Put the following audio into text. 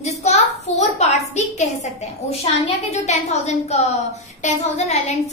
जिसको आप 4 पार्ट्स भी कह सकते हैं। ओशानिया के जो 10,000 आइलैंड्स।